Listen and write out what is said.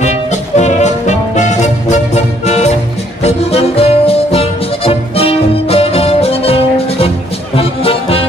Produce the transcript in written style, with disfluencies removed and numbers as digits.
(no speech)